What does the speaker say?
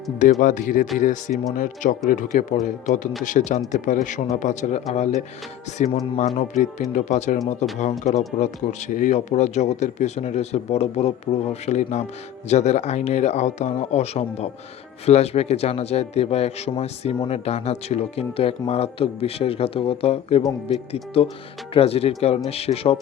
দেবা ধীরে ধীরে সিমনের চক্রে ঢুকে পড়ে। তদন্তে সে জানতে পারে সোনা পাচারের আড়ালে সিমন মানব হৃৎপিণ্ড পাচারের মতো ভয়ঙ্কর অপরাধ করছে। এই অপরাধ জগতের পেছনে রয়েছে বড় বড় প্রভাবশালী নাম, যাদের আইনের আওতা আনা অসম্ভব। ফ্ল্যাশব্যাকে জানা যায় দেবা একসময় সিমনের ডান হাত ছিল, কিন্তু এক মারাত্মক বিশ্বাসঘাতকতা এবং ব্যক্তিত্ব ট্র্যাজেডির কারণে সে সব।